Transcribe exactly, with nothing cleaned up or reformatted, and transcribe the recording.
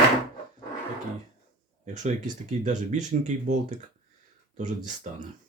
Такий. Якщо якийсь такий даже більшенький болтик, теж дістане.